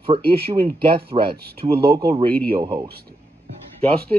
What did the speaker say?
For issuing death threats to a local radio host. Justin.